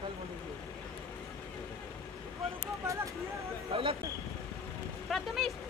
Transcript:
Prathamesh.